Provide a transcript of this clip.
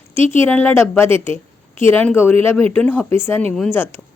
ती किरणला डब्बा देते. किरण गौरीला भेटून ऑफिसला निघून जातो.